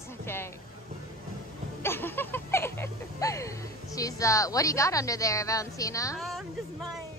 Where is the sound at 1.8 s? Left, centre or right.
Centre.